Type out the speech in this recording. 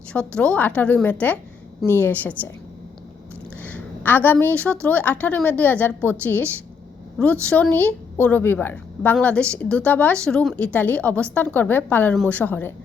17 ও 18 মেতে নিয়ে এসেছে। আগামী 17-18 মে 2025 রোজ শনি ও রবিবার বাংলাদেশ দূতাবাস রোম ইতালি অবস্থান করবে পালেরমো শহরে।